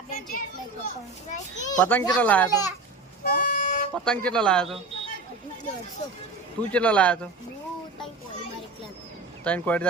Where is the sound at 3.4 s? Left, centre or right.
Left.